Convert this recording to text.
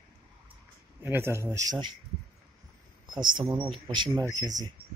Evet arkadaşlar. Kastamonu Olukbaşı merkezi.